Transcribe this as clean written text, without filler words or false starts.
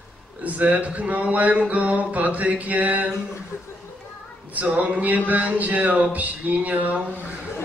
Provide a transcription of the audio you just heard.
Zepchnąłem go patykiem, co mnie będzie obśliniał.